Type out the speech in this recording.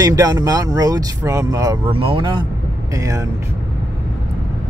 Came down the mountain roads from Ramona and